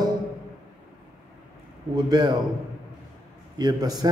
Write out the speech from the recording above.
و bell. يبقى.